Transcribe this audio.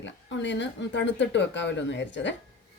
അതുകൊണ്ട് ഞാൻ തണുത്തിട്ട് വെക്കാമല്ലോ എന്ന് വിചാരിച്ചത്.